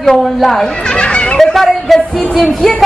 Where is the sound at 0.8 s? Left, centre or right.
Left.